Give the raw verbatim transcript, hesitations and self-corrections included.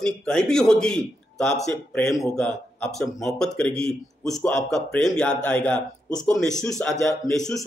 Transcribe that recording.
कहीं भी होगी तो आपसे प्रेम होगा, आपसे मोहब्बत करेगी, उसको आपका प्रेम याद आएगा, उसको महसूस आ जा महसूस।